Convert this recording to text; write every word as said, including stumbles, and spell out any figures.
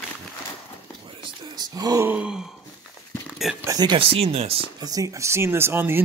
What is this? Oh, it, I think I've seen this. I think I've seen this on the